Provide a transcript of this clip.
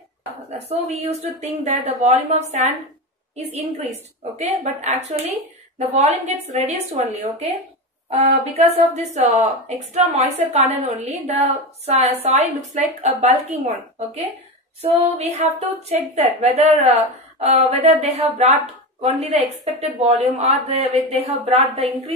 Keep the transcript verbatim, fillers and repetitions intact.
So we used to think that the volume of sand is increased, okay, but actually the volume gets reduced only, okay. Uh, because of this uh, extra moisture content only, the soil looks like a bulking one, okay. So we have to check that whether uh, uh, whether they have brought only the expected volume or they, they have brought the increased.